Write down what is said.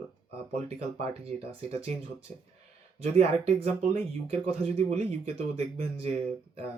Political party যেটা আছে, এটা চেঞ্জ হচ্ছে। যদি আরেকটা এক্সাম্পল নেই, ইউকের কথা যদি বলি, ইউকেতেও দেখবেন যে